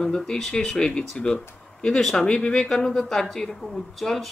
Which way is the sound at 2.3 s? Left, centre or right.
Left.